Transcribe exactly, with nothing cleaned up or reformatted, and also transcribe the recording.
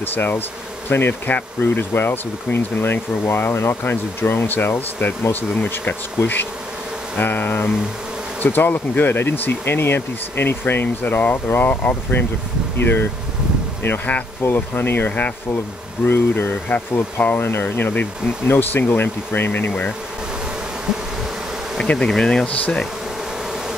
The cells, plenty of capped brood as well, so the queen's been laying for a while, and all kinds of drone cells that most of them which got squished. Um, so it's all looking good. I didn't see any empty, any frames at all. They're all, all the frames are either, you know, half full of honey or half full of brood or half full of pollen, or, you know, they've no single empty frame anywhere. I can't think of anything else to say.